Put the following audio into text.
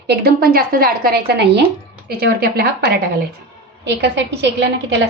एकदम पण जास्त जाड करायचा नाहीये. त्याच्यावरती आपला हा पराठा घालायचा. एका साईडनी शेकला ना की त्याला.